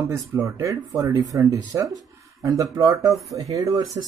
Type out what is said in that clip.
Is plotted for a different discharge, and the plot of head versus